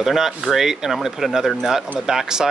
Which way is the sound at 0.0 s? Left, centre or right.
Centre.